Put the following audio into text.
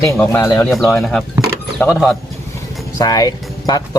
เด้งออกมาแล้วเรียบร้อยนะครับ แล้วก็ถอด สายปลั๊กต